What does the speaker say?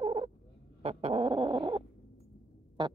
(no speech)